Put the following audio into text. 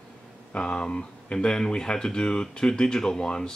And then we had to do two digital ones.